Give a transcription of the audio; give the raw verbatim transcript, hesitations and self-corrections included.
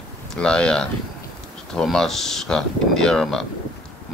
Laia Thomas kha India rama.